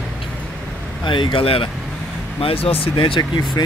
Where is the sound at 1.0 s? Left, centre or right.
Left.